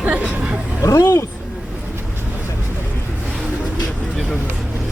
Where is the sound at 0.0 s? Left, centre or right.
Right.